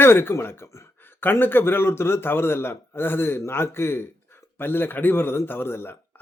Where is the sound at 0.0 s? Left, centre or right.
Left.